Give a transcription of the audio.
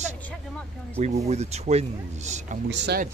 We were with the twins and we said